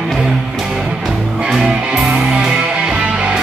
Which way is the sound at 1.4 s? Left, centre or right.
Centre.